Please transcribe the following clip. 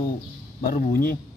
Baru bunyi.